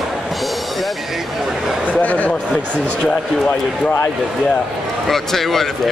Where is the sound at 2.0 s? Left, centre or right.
Left.